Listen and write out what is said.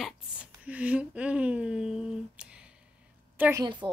Cats. They're a handful.